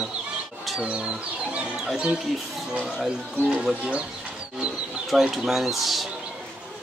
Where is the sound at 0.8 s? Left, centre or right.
Right.